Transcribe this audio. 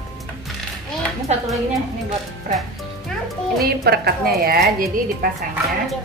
Ini satu lagi nih, ini buat prep. Ini perekatnya ya, jadi dipasangnya.